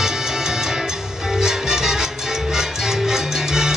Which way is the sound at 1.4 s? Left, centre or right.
Centre.